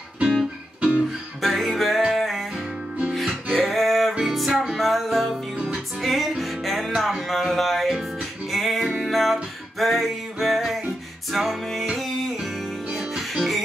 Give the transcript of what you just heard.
Baby, every time I love you, it's in and out my life, in, out, baby. Tell me.